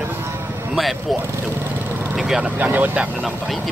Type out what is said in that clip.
Mai puak tu. Tiga nak pegang jawatan Perdana Menteri.